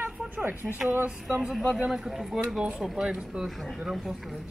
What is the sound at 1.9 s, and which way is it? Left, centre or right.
Speech, centre.